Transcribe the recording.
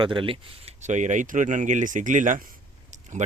ಅದರಲ್ಲಿ. ಸೊ ಈ ರೈತರು ನನಗೆ ಇಲ್ಲಿ ಸಿಗಲಿಲ್ಲ. ಬಟ್.